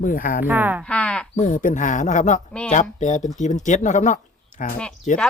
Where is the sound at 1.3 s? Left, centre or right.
Left.